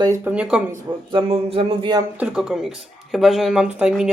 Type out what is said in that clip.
Jest pewnie komiks, bo zamówiłam tylko komiks. Chyba że mam tutaj milion.